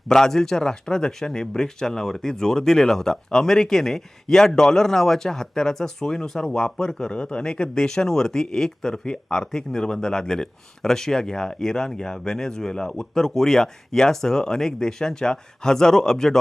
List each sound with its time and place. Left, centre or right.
0.1 s speech: centre